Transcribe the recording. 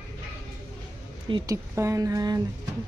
ये टिप्पन है।